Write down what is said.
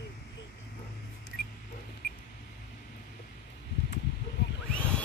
Feet.